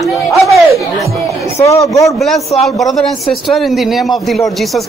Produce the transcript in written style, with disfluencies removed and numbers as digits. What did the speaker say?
Amen. So God bless all brother and sister in the name of the Lord Jesus.